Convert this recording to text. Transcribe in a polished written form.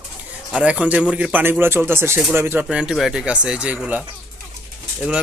আর এখন যে মুরগির পানিগুলো চলতেছে সেগুলোর ভিতরে আপনার অ্যান্টিবায়োটিক আছে, এই যে এগুলোর।